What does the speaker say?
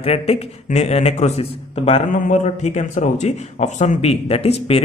Pancreatic necrosis. ତ 12 ନମ୍ବରର ଠିକ୍ ଆନ୍ସର ହେଉଛି option B, that is.